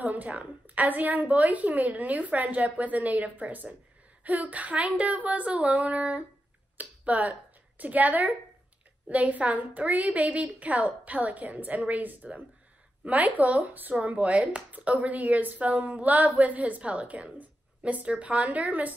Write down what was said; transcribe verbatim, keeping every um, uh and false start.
Hometown. As a young boy, he made a new friendship with a native person who kind of was a loner, but together they found three baby pelicans and raised them. Michael Storm Boyd, over the years, fell in love with his pelicans. Mister Ponder, Mister